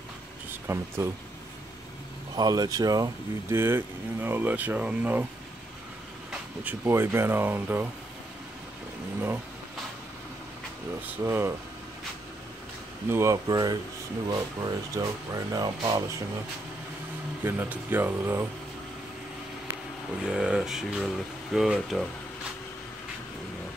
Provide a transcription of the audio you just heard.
Just coming through. Holla at y'all. You did, you know, let y'all know what your boy been on though. You know. Yes, sir. New upgrades though. Right now I'm polishing her, getting her together though. But yeah, she really looking good though. You know.